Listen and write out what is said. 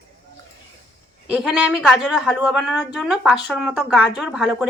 এখানে আমি গাজরের হালুয়া বানানোর জন্য 500-র মতো গাজর ভালো করে